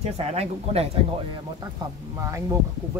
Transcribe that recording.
Chia sẻ là anh cũng có để cho anh Hội một tác phẩm mà anh mua của cụ.